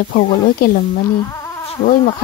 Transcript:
ꯐꯧꯒ ꯂꯣꯏ ꯀꯦꯜꯂꯝꯃꯅꯤ꯫ ꯂꯣꯏ ꯃꯈꯥ꯫